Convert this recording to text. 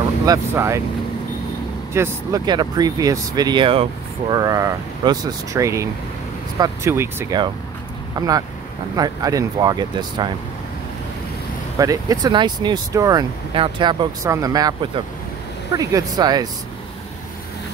Left side. Just look at a previous video for Rosa's Trading. It's about 2 weeks ago. I didn't vlog it this time. But it's a nice new store, and now Tabuk's on the map with a pretty good size.